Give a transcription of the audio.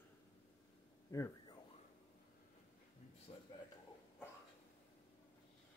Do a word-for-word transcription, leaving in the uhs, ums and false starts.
There we go. Slide back a little.